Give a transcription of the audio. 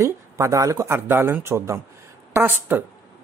పదాలకు అర్థాలను చూద్దాం. ట్రస్ట్.